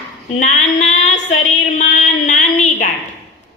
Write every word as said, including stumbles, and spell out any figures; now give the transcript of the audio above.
નાના શરીરમાં નાની ગાંઠ.